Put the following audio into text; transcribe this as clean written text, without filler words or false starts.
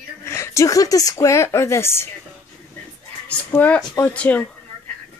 Do you click the square or this? Square or two?